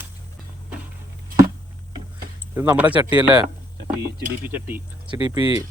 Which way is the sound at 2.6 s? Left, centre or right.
Centre.